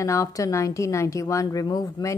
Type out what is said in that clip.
And after 1991 removed many.